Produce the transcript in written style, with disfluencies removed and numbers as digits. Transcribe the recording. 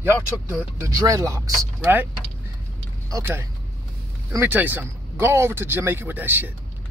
Y'all took the dreadlocks, right? Okay. Let me tell you something. Go over to Jamaica with that shit.